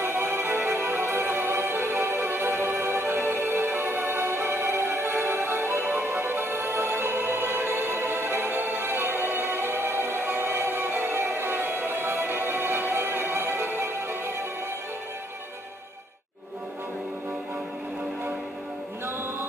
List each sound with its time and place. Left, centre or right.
0.0 s music: right